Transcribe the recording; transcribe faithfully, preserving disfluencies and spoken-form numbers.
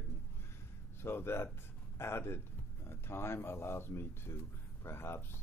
So that added uh, time allows me to perhaps.